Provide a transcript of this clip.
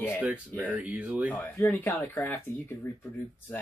sticks very easily. Oh, yeah. If you're any kind of crafty, you can reproduce